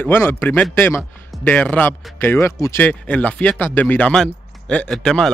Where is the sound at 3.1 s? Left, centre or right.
Left.